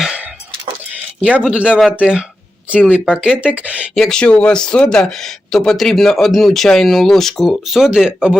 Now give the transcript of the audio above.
Я буду давати цілий пакетик. Якщо у вас сода, то потрібно одну чайну ложку соди.